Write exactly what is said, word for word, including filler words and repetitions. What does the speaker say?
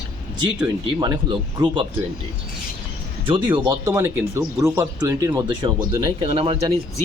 জি twenty মানে হলো group of twenty. যদিও বর্তমানে কিন্তু গ্রুপ অফ টোয়েন্টির মধ্যে সীমাবদ্ধ নেই, কেননা আমরা জানি জি।